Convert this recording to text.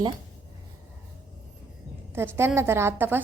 तर त्यांना तर आत्तापासून.